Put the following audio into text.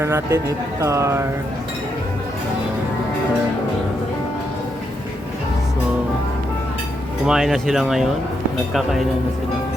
Natin iftar. So, kumain na sila ngayon. Nagkakainan na sila.